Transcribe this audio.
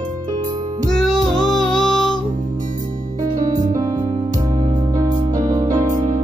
Ne ov.